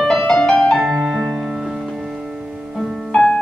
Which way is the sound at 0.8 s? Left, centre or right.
Centre.